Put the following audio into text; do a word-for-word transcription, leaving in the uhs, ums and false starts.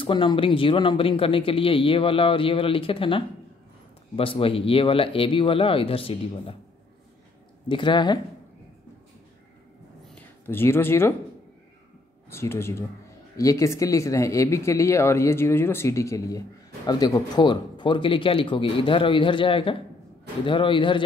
इसको numbering zero numbering करने के लिए ये वाला और ये वाला लिखे थे ना, बस वही ये वाला ए बी वाला और इधर सी डी वाला दिख रहा है। तो zero zero zero zero ये किसके लिख रहे हैं, ए बी के लिए, और ये zero zero C D के लिए। अब देखो फोर फोर के लिए क्या लिखोगे, इधर और इधर जाएगा, इधर और इधर।